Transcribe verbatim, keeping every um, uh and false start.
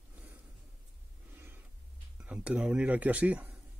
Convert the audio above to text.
La antena va a venir aquí así.